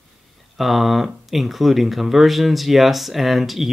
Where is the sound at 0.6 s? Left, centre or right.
Centre.